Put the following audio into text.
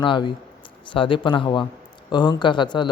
हवी, साधेपणा हवा, अहंकाराचा.